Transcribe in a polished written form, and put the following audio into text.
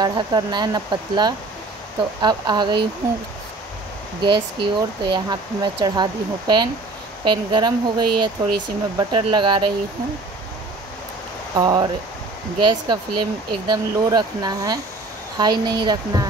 गाढ़ा करना है ना पतला। तो अब आ गई हूँ गैस की ओर। तो यहाँ पे मैं चढ़ा दी हूँ पैन। पैन गरम हो गई है, थोड़ी सी मैं बटर लगा रही हूँ। और गैस का फ्लेम एकदम लो रखना है, हाई नहीं रखना।